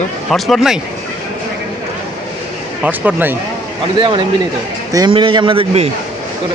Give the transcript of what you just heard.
Hotspot নাই, hotspot নাই। আমি তো আমার এমবি নেই তো। তো এমবি নেই, কেমনে দেখবি?